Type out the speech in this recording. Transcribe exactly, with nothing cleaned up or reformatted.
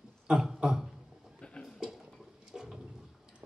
Ah, ah.